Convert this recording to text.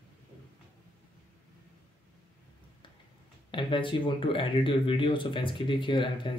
And friends, you want to edit your video, so friends click here and friends.